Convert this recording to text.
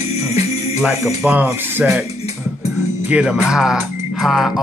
Like a bomb sack. Get 'em high, high.